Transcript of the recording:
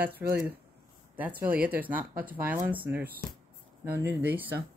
That's really it. There's not much violence and there's no nudity, so.